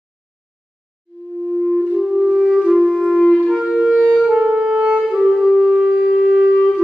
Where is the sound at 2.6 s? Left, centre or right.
Centre.